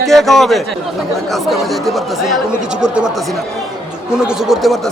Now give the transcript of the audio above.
কে খাওয়াবে? আমরা কাজ কামে যাইতে পারতাছি না, কোনো কিছু করতে পারতাছি না, কোনো কিছু করতে পারতাছি।